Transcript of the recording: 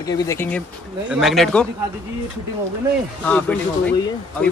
के भी देखेंगे मैग्नेट को। दिखा दीजिए, फिटिंग हो गई ना? हाँ, फिटिंग हो गई है। अभी।